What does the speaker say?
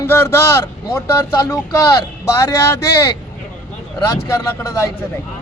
धर, मोटर चालू कर, बाऱ्या दे, राजकारणाकडे जायचं नाही.